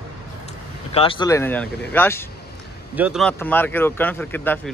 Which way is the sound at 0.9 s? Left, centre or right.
Centre.